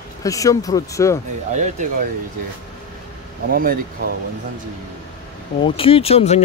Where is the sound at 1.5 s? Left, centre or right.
Right.